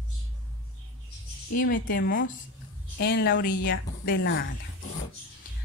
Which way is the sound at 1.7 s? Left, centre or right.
Left.